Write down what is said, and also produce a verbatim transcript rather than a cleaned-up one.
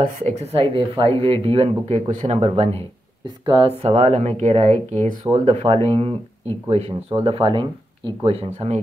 Exercise है five A D one book है, question number one है। इसका सवाल हमें कह रहा है कि solve the following equation, solve the following equation। हमें।